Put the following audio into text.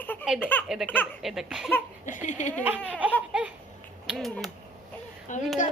এই দেখ, এই দেখ, এই দেখ, এই দেখ।